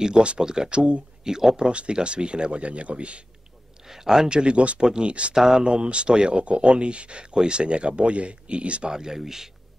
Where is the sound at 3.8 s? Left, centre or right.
Centre.